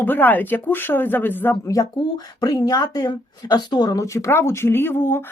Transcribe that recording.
Обирають, яку прийняти сторону, чи праву, чи ліву.